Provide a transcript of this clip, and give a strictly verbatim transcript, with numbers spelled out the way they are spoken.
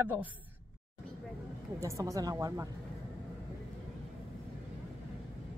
Dos. Ya estamos en la Walmart.